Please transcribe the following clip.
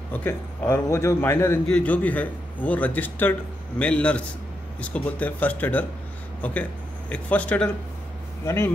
Okay, और वो जो माइनर इंजरी जो भी है वो registered male nurse, इसको बोलते हैं first aider. Okay, एक फर्स्ट एडर यानी।